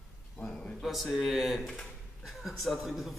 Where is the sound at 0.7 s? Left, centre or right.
Centre.